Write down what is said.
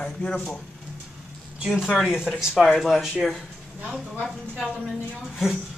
Beautiful. June 30th, it expired last year. Now go up and tell them in the office.